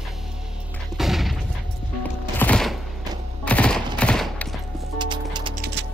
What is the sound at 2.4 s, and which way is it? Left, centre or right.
Music, centre.